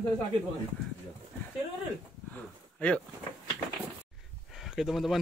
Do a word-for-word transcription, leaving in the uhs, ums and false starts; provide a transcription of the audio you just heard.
Saya sakit banget. Ayo. Oke teman-teman.